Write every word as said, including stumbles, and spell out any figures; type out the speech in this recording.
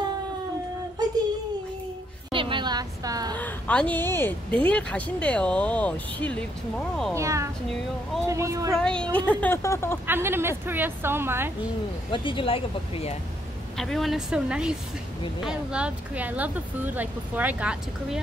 화이팅! Did my last stop. 아니, 내일 가신대요. She leave tomorrow. Yeah. To New York. Oh, was To New York. Crying. I'm gonna miss Korea so much. 음, what did you like about Korea? Everyone is so nice. Really? I loved Korea. I love the food. Like, before I got to Korea,